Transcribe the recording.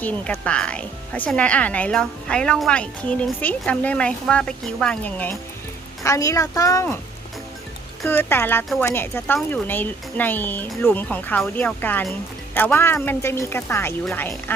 กินกระต่าย เพราะฉะนั้นไหนเราให้ลองวางอีกทีหนึ่งซิจำได้ไหมว่าเมื่อกี้วางยังไง คราวนี้เราต้อง คือแต่ละตัวเนี่ยจะต้องอยู่ในหลุมของเขาเดียวกัน แต่ว่ามันจะมีกระต่ายอยู่หลาย